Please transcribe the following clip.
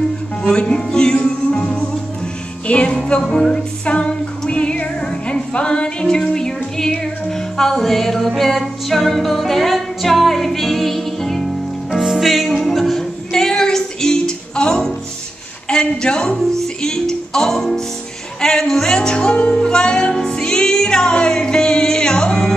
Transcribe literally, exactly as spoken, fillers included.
Wouldn't you? If the words sound queer and funny to your ear, a little bit jumbled and jivey. Sing, bears eat oats, and does eat oats, and little lambs eat ivy. Oh.